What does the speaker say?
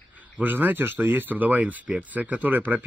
Вы же знаете, что есть трудовая инспекция, которая прописана.